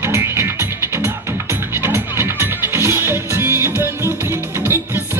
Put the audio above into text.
ये जीवन भी एक।